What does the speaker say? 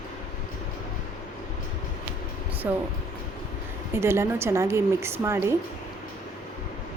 So ಇದೆಲ್ಲನೂ ಚೆನ್ನಾಗಿ mix ಮಾಡಿ.